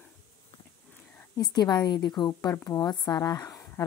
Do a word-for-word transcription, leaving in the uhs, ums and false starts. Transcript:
इसके बाद ये देखो ऊपर बहुत सारा।